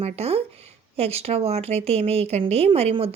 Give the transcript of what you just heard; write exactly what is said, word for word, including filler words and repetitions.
Extra water అయితే ఏమీ వేయకండి, మరి ముద్ద.